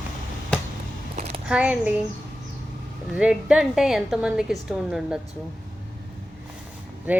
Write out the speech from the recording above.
Hi అండి. Red అంటే ఎంతమందికి ఇష్టం ఉండి ఉండొచ్చు?